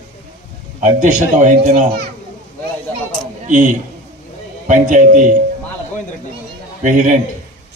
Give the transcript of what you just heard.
అధ్యక్షత వహించిన ఈ పంచాయతీ ప్రెసిడెంట్.